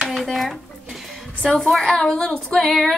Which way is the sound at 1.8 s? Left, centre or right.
Centre.